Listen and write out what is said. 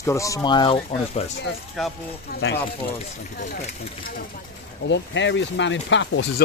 Got a smile on his face. Thanks, Thank you. Thank you. Hold on, hairiest man in Paphos is